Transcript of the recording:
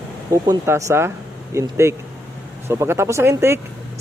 Pupunta sa intake. So pagkatapos ng intake,